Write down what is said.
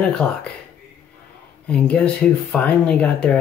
O'clock. And guess who finally got their